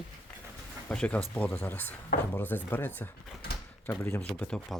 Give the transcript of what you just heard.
Бачу, яка погода зараз. Вже морозець береться. Треба людям зробити опалення.